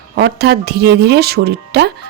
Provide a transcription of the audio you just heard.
অর্থাৎ ধীরে ধীরে শরীরটা